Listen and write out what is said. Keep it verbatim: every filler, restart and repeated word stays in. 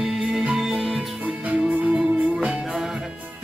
For you and I.